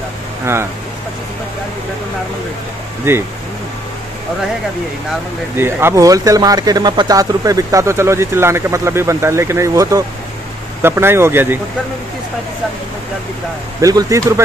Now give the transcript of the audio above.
हाँ। 20-25 रुपये प्याज बिक रहा है तो नॉर्मल रेट है। जी। और रहेगा भी यही नॉर्मल रेट। जी। अब होलसेल मार्केट में 50 रुपए बिकता तो चलो जी चिल्लाने का मतलब भी बनता है, लेकिन वो तो सपना ही हो गया जी। फुटकर में भी 30, 35, 40 रुपये प्याज बिक रहा है। बिल्कुल 30 रुपए।